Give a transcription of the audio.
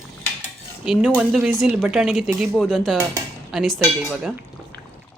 ಇನ್ನೂ ಒಂದು ವಿಸಿಲ್ ಬಟಾಣಿಗೆ ತೆಗಿಬೋದು ಅಂತ ಅನಿಸ್ತಾ ಇದೆ ಇವಾಗ.